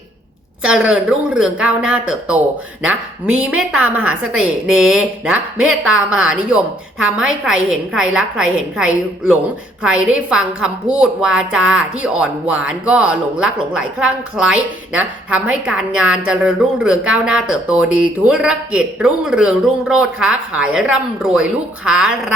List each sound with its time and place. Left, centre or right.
0.6 s a woman's voice: centre